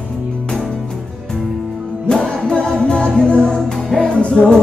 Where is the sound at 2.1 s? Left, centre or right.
Centre.